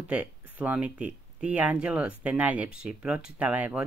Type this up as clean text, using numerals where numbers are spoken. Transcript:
Te slomiti. Ti i Anđelo ste najljepši, pročitala je.